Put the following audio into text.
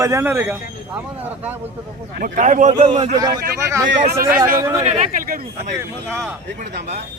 देणार आहे का? मग काय बोलतात म्हणजे काय? मग काय सगळं जागा देणार आहे का? एक मिनिट थांबा.